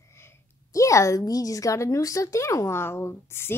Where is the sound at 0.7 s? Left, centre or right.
Left.